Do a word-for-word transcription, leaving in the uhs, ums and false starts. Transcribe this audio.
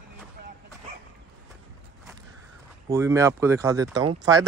वो भी मैं आपको दिखा देता हूँ। फ़ायदा।